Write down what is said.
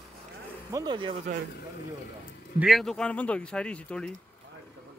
बंद हो लिया बाजार, देख दुकान बंद होगी सारी इसी तोड़ी।